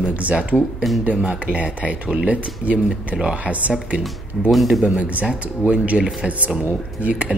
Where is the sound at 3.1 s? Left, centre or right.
Centre.